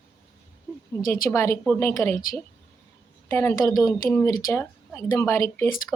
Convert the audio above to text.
ज्याची बारीक पूड नाही करायची. त्यानंतर 2-3 मिरच्या एकदम बारीक पेस्ट.